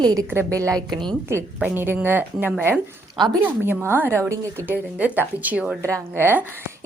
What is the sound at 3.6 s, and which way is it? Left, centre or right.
A woman's voice, right.